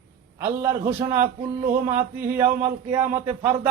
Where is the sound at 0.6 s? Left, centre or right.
Centre.